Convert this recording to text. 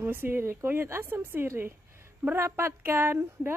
Sirih, kunyit asam sirih merapatkan.